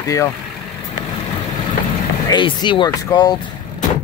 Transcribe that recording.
Deal. AC works cold.